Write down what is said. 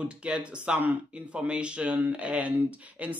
Get some information and